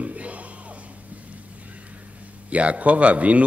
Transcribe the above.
יעקב אבינו.